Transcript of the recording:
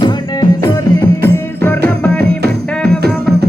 ஆனதொரு சொர்ணமணி மண்டபம்.